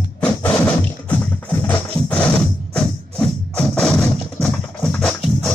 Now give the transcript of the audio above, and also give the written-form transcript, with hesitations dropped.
(no speech)